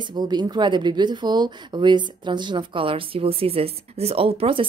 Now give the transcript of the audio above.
Will be incredibly beautiful with transition of colors. You will see this. This whole process.